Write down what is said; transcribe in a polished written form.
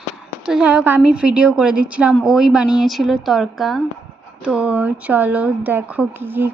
তো যাই হোক, আমি ভিডিও করে দিচ্ছিলাম, ওই বানিয়েছিল তড়কা। তো চলো দেখো কী কী।